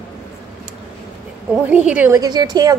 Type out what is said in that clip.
What are you doing? Look at your tail.